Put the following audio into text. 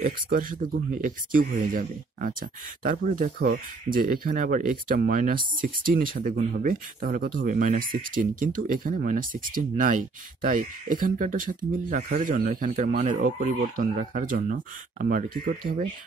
X স্কোয়ারের সাথে গুণ হয়ে এক্স কিউব হয়ে যাবে। আচ্ছা, তারপরে দেখো যে এখানে আবার এক্সটা -16-এর সাথে গুণ হবে, তাহলে কত হবে? -16, কিন্তু এখানে -16 নাই। তাই এখানকারটার সাথে মিল রাখার জন্য, এখানকার মানের অপরিবর্তন রাখার জন্য আমার কি করতে হবে?